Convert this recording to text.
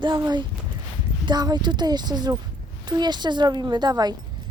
Dawaj. Dawaj, tutaj jeszcze zrób. Tu jeszcze zrobimy, dawaj.